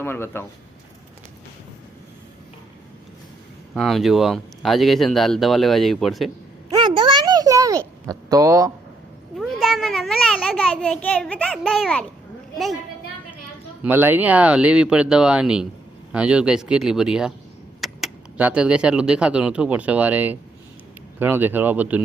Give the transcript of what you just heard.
તમને બતાવું. આમ જુઓ, આમ આજે કઈ છે ને દવા લેવા જવી પડશે. હા, દવા નહીં લેવી. હા, તો? બુદા મને મલાઈ લગાવી દે કે બધા દહીં વાળી દહીં. મલાઈ નહીં, આ લેવી પડે દવાની. હા, જો ગાઈસ, કેટલી બધી. હા, રાતે ગાઈસ આટલું દેખાતું નતું, પણ સવારે ઘણો દેખાડો આ બધું.